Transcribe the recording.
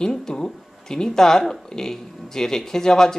কিন্তু তিনি তার এই যে রেখে যাওয়া যে